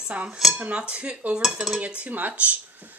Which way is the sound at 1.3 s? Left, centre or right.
Centre.